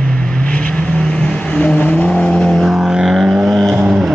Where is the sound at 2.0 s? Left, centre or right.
Left.